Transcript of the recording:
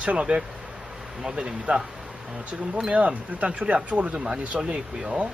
1500 모델입니다. 지금 보면 일단 줄이 앞쪽으로 좀 많이 쏠려 있고요.